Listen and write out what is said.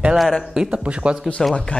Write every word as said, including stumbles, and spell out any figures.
Ela era... Eita, poxa, quase que o celular caiu.